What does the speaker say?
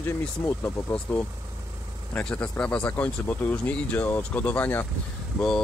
Będzie mi smutno po prostu, jak się ta sprawa zakończy, bo tu już nie idzie o odszkodowania, bo